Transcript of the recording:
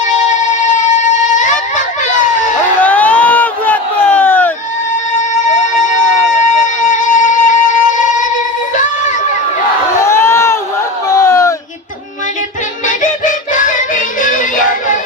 আল্লাহু আকবার। আল্লাহু আকবার। তোমার প্রেমের ভিখারি।